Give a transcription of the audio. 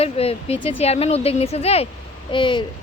পিছে চেয়ারম্যান উদ্যোগ নিছে যে।